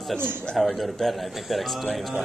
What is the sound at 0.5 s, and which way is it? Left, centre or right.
Speech, centre.